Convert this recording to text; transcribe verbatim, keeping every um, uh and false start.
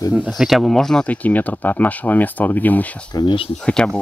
Хотя бы можно отойти метр-то от нашего места, вот где мы сейчас? Конечно. Хотя бы.